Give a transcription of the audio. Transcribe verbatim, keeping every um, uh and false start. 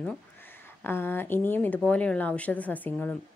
ഇനിയും ഇതുപോലെയുള്ള ഔഷധ സസ്യങ്ങളും.